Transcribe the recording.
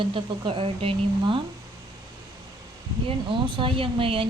Ganda pagka-order ni ma'am. Yan oh, sayang may.